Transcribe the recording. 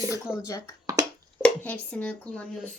Olacak. Hepsini kullanıyoruz.